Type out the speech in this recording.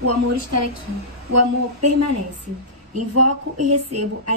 O amor está aqui. O amor permanece. Invoco e recebo a